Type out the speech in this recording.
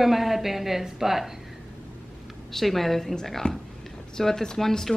Where my headband is, but I'll show you my other things I got. So at this one store,